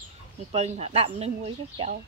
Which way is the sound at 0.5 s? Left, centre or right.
Right.